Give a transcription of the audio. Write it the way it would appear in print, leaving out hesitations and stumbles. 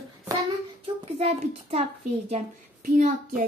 Sana çok güzel bir kitap vereceğim. Pinokyo.